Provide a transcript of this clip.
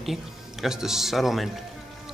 Just the settlement.